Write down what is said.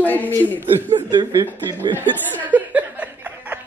Minutes. Another 15 minutes.